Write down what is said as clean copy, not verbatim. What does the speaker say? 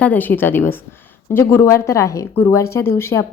एकादशीचा दिवस म्हणजे गुरुवार तर आहे. गुरुवारच्या दिवशी.